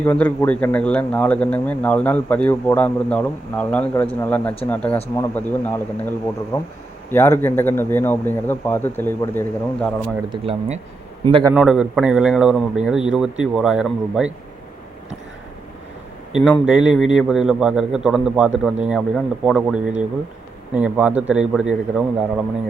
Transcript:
வந்திருக்கக்கூடிய கன்றுகளில் 4 கன்றுமே 4 நாள் பதிவு போடாமல் இருந்தாலும் 4 நாள் கழிச்சு நல்லா நச்சுன்னு அட்டகாசமான பதிவு 4 கன்றுகள் போட்டிருக்கிறோம். யாருக்கு எந்த கன்று வேணும் அப்படிங்கிறத பார்த்து தெளிவுபடுத்தி எடுக்கிறவங்க தாராளமாக எடுத்துக்கலாமுங்க. இந்த கண்ணோட விற்பனை விலை நிலவரம் அப்படிங்கிறது 21,000 ரூபாய். இன்னும் டெய்லி வீடியோ பதிவில் பார்க்குறதுக்கு தொடர்ந்து பார்த்துட்டு வந்தீங்க அப்படின்னா இந்த போடக்கூடிய வீடியோக்கள் நீங்கள் பார்த்து தெளிவுபடுத்தி எடுக்கிறவங்க தாராளமாக நீங்கள்.